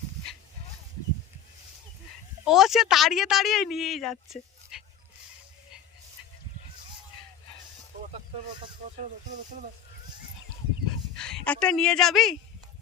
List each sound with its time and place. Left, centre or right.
2.4 s speech: centre
11.2 s speech: centre